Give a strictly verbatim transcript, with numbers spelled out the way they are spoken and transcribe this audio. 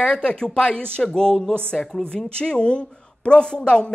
Certo é que o país chegou no século vinte e um profundamente.